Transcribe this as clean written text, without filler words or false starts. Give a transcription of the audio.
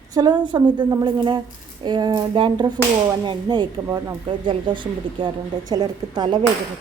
ചില സമയത്ത് നമ്മളിങ്ങനെ ഡാൻഡ്രഫ് പോകാൻ എണ്ണ തേക്കുമ്പോൾ നമുക്ക് ജലദോഷം പിടിക്കാറുണ്ട്. ചിലർക്ക് തലവേദന.